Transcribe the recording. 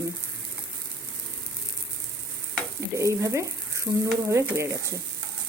এটা এইভাবে সুন্দরভাবে হয়ে গেছে।